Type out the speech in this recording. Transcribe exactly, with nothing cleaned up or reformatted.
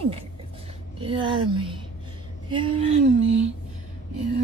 Get out of me. Get out of me. Get